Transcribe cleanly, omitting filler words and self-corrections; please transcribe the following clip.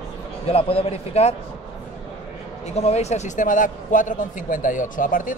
Yo la puedo verificar y como veis el sistema da 4,58. A partir